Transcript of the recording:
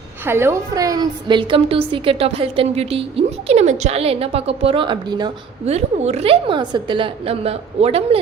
Hello friends, welcome to Secret of Health and Beauty. இன்றைக்கி நம்ம சேனலில் என்ன பார்க்க போகிறோம் அப்படின்னா, வெறும் ஒரே மாதத்தில் நம்ம உடம்புல